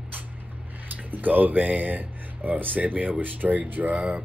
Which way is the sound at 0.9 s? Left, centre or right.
Right.